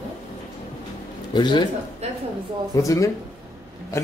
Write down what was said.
What'd you say? That tub is awesome. What's in there?